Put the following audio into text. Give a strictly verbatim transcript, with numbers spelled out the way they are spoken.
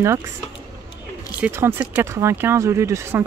Inox, c'est trente-sept quatre-vingt-quinze au lieu de soixante.